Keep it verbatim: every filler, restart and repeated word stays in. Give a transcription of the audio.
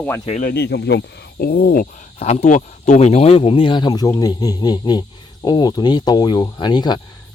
หวันเฉยเลยนี่ท่านผู้ชม โอ้สามตัวตัวไม่น้อยนะผมนี่ฮะท่านผู้ชมนี่นี่นี่นี่โอ้ตัวนี้โตอยู่ อันนี้ก็